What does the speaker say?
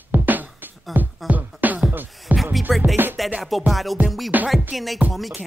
Happy birthday, hit that apple bottle, then we work and they call me.